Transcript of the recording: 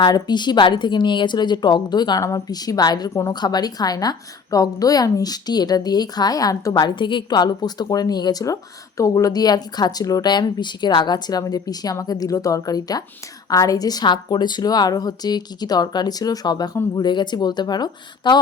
আর পিসি বাড়ি থেকে নিয়ে গেছিলো যে টক দই, কারণ আমার পিসি বাইরের কোনো খাবারই খায় না, টক দই আর মিষ্টি এটা দিয়েই খায়। আর তো বাড়ি থেকে একটু আলু পোস্ত করে নিয়ে গেছিলো, তো ওগুলো দিয়ে আর কি খাচ্ছিলো। ওটাই আমি পিসিকে রাগাচ্ছিলাম যে পিসি আমাকে দিল তরকারিটা। আর এই যে শাক করেছিল, আরও হচ্ছে কী কী তরকারি ছিল সব এখন ভুলে গেছি বলতে পারো, তাও।